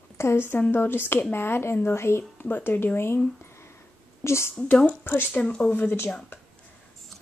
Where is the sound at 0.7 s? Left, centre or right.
Left.